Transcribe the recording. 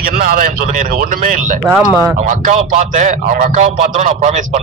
என்ன ஆதாயம் சொல்லுங்க? எனக்கு ஒண்ணுமே இல்ல. ஆமா. அவங்க அக்காவை பார்த்தேன், அவங்க அக்காவை பார்த்தோம், நான் ப்ராமிஸ் பண்ணேன்.